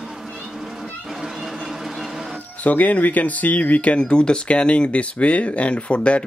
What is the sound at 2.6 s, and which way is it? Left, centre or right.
Speech, left.